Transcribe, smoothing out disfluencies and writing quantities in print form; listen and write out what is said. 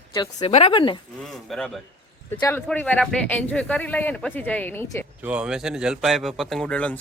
ચગશે, બરાબર ને? બરાબર. તો ચાલો, થોડી વાર આપણે એન્જોય કરી લઈએ ને પછી જઈએ નીચે. જો, અમે છે ને જલપાએ પતંગ ઉડાડવાનું.